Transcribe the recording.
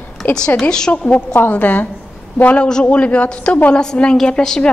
Aytishadi, shok bo'lib qoldi. Bola уже o'lib yotibdi, bolasi bilan gaplashib.